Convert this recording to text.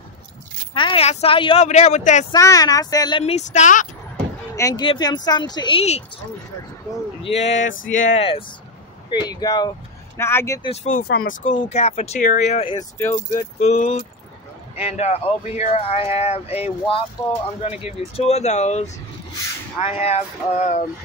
Hey, I saw you over there with that sign. I said, let me stop and give him something to eat. Yes, yes. Here you go. Now, I get this food from a school cafeteria. It's still good food. And over here, I have a waffle. I'm going to give you two of those. I have